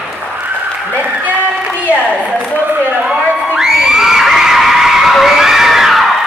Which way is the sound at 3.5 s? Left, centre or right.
Centre.